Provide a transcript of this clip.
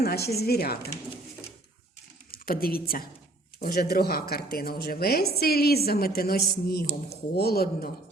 Наші звірята. Подивіться, вже друга картина, вже весь цей ліс заметено снігом, холодно.